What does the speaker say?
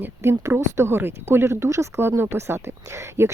Він просто горить. Колір дуже складно описати.